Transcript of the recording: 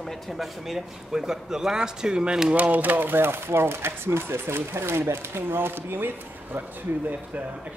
About $10 a metre. We've got the last two remaining rolls of our floral Axminster. So we've had around about 10 rolls to begin with. I've got two left.